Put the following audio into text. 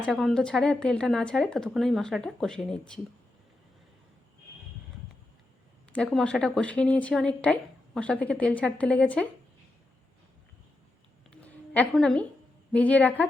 কাঁচা গন্ধ ছাড়ে আর তেলটা না ছাড়ে ততক্ষণ আমি মশলাটা কষিয়ে নিচ্ছি। দেখো মশলাটা কষিয়ে নিয়েছি অনেকটাই, মশলা থেকে তেল ছাড়তে লেগেছে। এখন আমি ভিজিয়ে রাখা